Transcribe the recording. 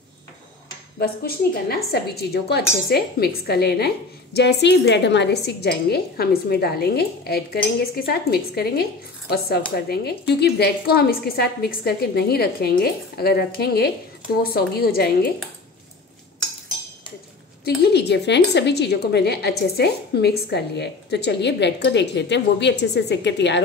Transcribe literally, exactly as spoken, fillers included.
बस कुछ नहीं करना, सभी चीज़ों को अच्छे से मिक्स कर लेना है। जैसे ही ब्रेड हमारे सिक जाएंगे हम इसमें डालेंगे, ऐड करेंगे, इसके साथ मिक्स करेंगे और सर्व कर देंगे। क्योंकि ब्रेड को हम इसके साथ मिक्स करके नहीं रखेंगे, अगर रखेंगे तो वो सॉगी हो जाएंगे। तो ये लीजिए फ्रेंड्स, सभी चीज़ों को मैंने अच्छे से मिक्स कर लिया है। तो चलिए ब्रेड को देख लेते हैं, वो भी अच्छे से सिक के तैयार।